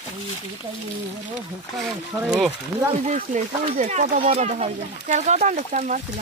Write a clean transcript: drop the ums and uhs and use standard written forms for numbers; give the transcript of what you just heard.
ওই যে কত বড় দেখা যায়। কত।